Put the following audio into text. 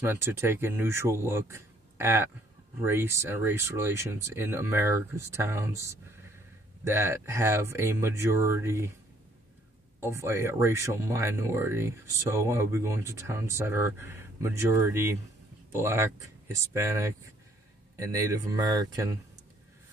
Meant to take a neutral look at race and race relations in America's towns that have a majority of a racial minority. So I will be going to towns that are majority Black, Hispanic, and Native American.